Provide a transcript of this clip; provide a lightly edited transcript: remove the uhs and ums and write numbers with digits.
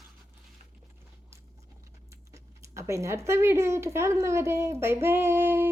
അപ്പോൾ ഇനി അടുത്ത വീഡിയോ ആയിട്ട് കാണുന്നവരെ ബൈ ബൈ.